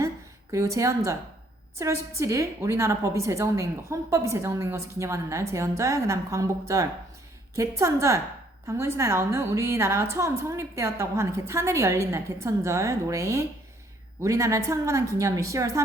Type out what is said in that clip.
그리고 제헌절 7월 17일 우리나라 법이 제정된 거, 헌법이 제정된 것을 기념하는 날 제헌절. 그 다음 광복절, 개천절, 단군신화에 나오는 우리나라가 처음 성립되었다고 하는 하늘이 열린 날 개천절 노래, 우리나라를 창건한 기념일 10월